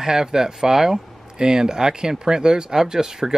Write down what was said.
I have that file and I can print those. I've just forgotten.